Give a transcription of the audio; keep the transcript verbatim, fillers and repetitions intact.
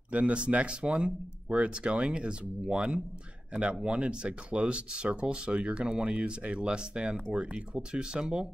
Then this next one, where it's going is one, and at one it's a closed circle, so you're gonna wanna use a less than or equal to symbol.